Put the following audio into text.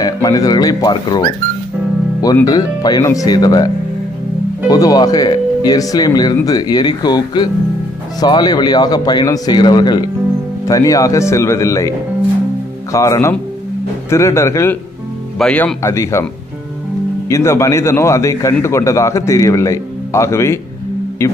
மனிதர்களை பார்க்கிறோம். ஒன்று, பயணம் செய்தவர். பொதுவாக எருசலேமிலிருந்து எரிகோவுக்கு சாலை வழியாக பயணம் செய்கிறவர்கள் தனியாக செல்வதில்லை. காரணம், திருடர்கள் பயம் அதிகம். இந்த மனிதனோ அதை கண்டு கொண்டதாக தெரியவில்லை. ஆகவே.